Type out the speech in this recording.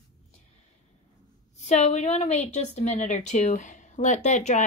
So we want to wait just a minute or two, let that dry.